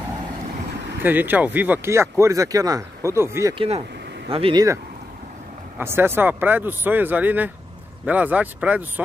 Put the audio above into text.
Tem a gente ao vivo aqui, a cores aqui, ó, na rodovia, aqui na avenida. Acesso à Praia dos Sonhos ali, né? Belas Artes, Praia dos Sonhos.